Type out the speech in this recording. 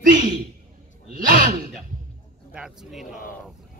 The land that we love.